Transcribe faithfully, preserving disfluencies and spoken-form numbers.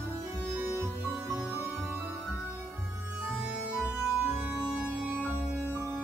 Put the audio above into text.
(no speech)